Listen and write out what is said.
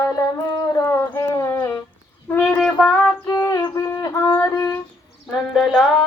मेरो है मेरे बांके बिहारी नंदलाल।